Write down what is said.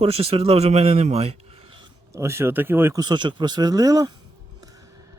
Коротше, свердла вже в мене немає. Ось такий ой кусочок просвердлила.